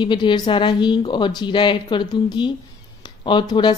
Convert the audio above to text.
मैं ढेर सारा हींग और जीरा ऐड कर दूंगी और थोड़ा।